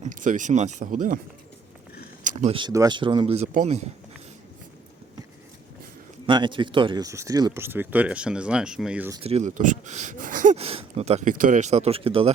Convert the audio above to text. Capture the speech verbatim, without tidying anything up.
Це вісімнадцята година. Ближче до вечора вони були заповнені. Навіть Вікторію зустріли, просто Вікторія ще не знає, що ми її зустріли, тож ну так, Вікторія йшла трошки далеко.